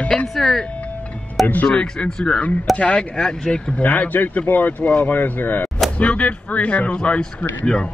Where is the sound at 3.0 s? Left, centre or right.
Centre.